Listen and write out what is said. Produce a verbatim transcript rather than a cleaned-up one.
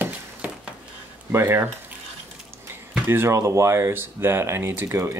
Right here. These are all the wires that I need to go